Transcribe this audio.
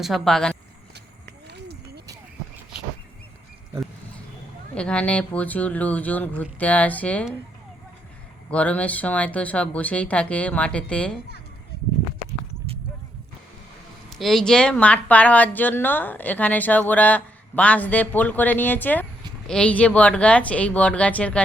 সব বাগান। এখানে প্রচুর লোকজন ঘুরতে আসে। গরমের সময় তো সব বসেই থাকে মাঠেতে। এই যে মাঠ পার হওয়ার জন্য এখানে সব ওরা বাঁশ দিয়ে পোল করে নিয়েছে। এই যে বটগাছ, এই বটগাছের কাছে।